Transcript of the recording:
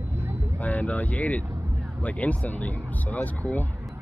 And he ate it like instantly, so that was cool.